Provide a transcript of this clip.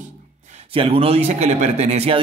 Si alguno dice que le pertenece a